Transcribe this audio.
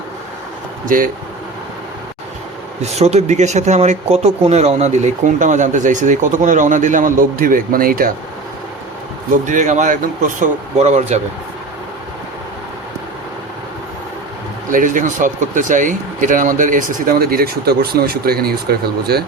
যে স্রোতের দিকের সাথে আমার এই কত কোণে রওনা দিলে, এই কোণটা আমার জানতে চাইছে যে কত কোণে রওনা দিলে আমার লব্ধি বেগ, মানে এইটা লব্ধি বেগ আমার একদম প্রস্থ বরাবর যাবে। তাহলে এটা যদি এখন সলভ করতে চাই, এটা আমাদের এসএসসিতে আমাদের ডিরেক্ট সূত্র পড়ছিলাম, ওই সূত্র এখানে ইউজ করে ফেলবো যে।